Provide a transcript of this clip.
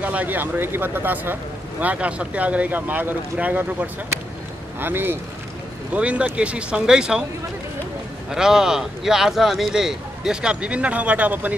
लागि हाम्रो एकबद्धता छ। उहाँका सत्याग्रहीका मागहरू पुरा गर्नुपर्छ। हामी गोविन्द केसीसँगै छौँ र यो आज हामीले देशका विभिन्न ठाउँबाट अब पनि।